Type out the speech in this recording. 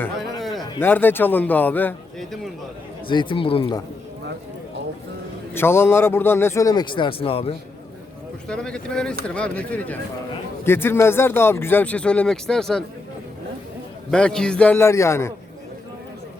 Aynen öyle. Nerede çalındı abi? Zeytinburnu'nda abi. Zeytinburnu'nda. Çalanlara buradan ne söylemek istersin abi? Kuşlarımı getirmelerini isterim abi, ne söyleyeceğim? Getirmezler de abi, güzel bir şey söylemek istersen belki izlerler yani.